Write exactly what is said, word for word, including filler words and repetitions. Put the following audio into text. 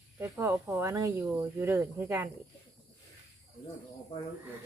ไปพ่อพอเนยอยู่อยู่เดินคือกันอีก